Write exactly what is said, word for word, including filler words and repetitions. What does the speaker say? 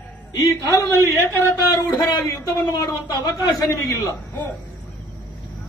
ಈ ಕಾಲದಲ್ಲಿ ಏಕರಥಾರೂಢರಾಗಿ ಯುದ್ಧವನ್ನು ಮಾಡುವಂತ ಅವಕಾಶ ನಿಮಗಿಲ್ಲ.